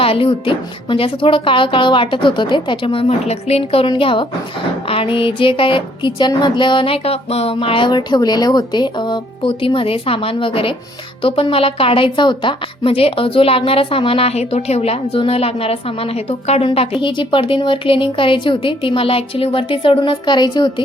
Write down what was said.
आली होती, म्हणजे असं थोडं काळं काळं वाटत होतं ते, त्याच्यामुळे म्हटलं क्लीन करून घ्यावं. आणि जे काय किचनमधलं नाही का माळ्यावर ठेवलेले होते पोतीमध्ये सामान वगैरे, तो पण मला काढायचा होता. म्हणजे जो लागणारा सामान आहे तो ठेवला, जो न लागणारा सामान आहे तो काढून टाकला. ही जी पडदींवर क्लिनिंग करायची होती ती मला ॲक्च्युली वरती चढूनच करायची होती.